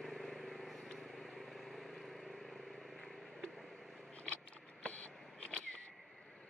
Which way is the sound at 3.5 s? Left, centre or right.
Centre.